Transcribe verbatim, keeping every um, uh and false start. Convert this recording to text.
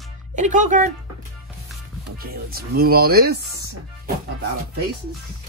And a code card. Okay, let's move all this up out of faces.